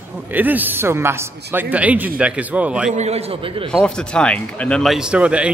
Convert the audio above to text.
It is so massive. Like the engine deck as well, like You don't realise how big it is. Half the tank, and then you still got the